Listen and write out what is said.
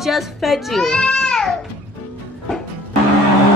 Just fed you.